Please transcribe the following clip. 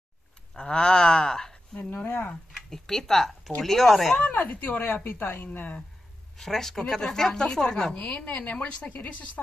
Α, Δεν είναι ωραία; Η πίτα, πολύ ωραία. Και να δει τι ωραία πίτα είναι. Φρέσκο, κατευθείαν από το φούρνο. Τραγανή, ναι, μόλις θα γυρίσεις.